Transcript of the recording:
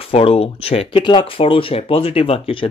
ફળો છે. કેટલાક ફળો છે, પોઝિટિવ વાક્ય છે.